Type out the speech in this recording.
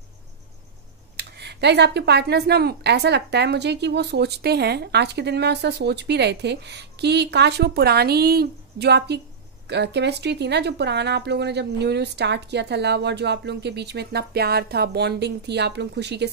Guys आपके partners ना, ऐसा लगता है मुझे कि वो सोचते हैं आज के दिन में, ऐसा सोच भी रहे थे कि काश वो पुरानी जो आपकी केमिस्ट्री थी ना, जो पुराना आप लोगों ने जब new new start किया था लव, और जो आप लोगों के बीच में इतना प्यार था, बॉन्डिंग थी, आप लोग खुशी के।